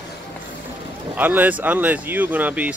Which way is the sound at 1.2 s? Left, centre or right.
Centre.